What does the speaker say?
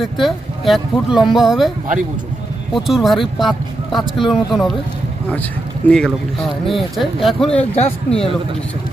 দেখতে 1 ফুট লম্বা হবে, ভারী প্রচুর, প্রচুর ভারী, 5 কিলোর মতন হবে। আচ্ছা, নিয়ে গেল পুলিশ? হ্যাঁ, নিয়েছে, এখন জাস্ট নিয়ে এলো পুলিশ।